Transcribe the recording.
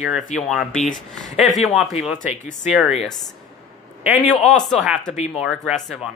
If you want people to take you serious. And you also have to be more aggressive on